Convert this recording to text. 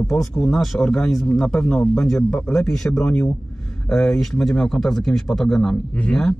Polsku, nasz organizm na pewno będzie lepiej się bronił, jeśli będzie miał kontakt z jakimiś patogenami. Nie?